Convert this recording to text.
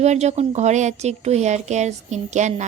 এবার যখন ঘরে যাচ্ছি একটু hair care skin care না।